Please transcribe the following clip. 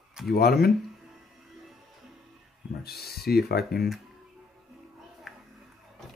Ottoman. I'm gonna see if I can.